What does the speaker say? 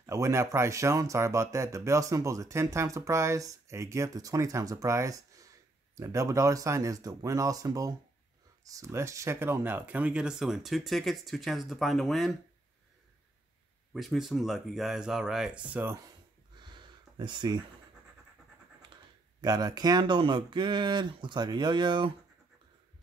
A win that prize shown. Sorry about that. The bell symbol is a 10 times the prize. A gift is 20 times the prize. And the double dollar sign is the win all symbol. So let's check it on out. Can we get us to win? 2 tickets, 2 chances to find a win. Wish me some luck, you guys. All right, so let's see. Got a candle, no good. Looks like a yo-yo.